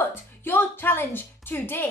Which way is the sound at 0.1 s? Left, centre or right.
Left.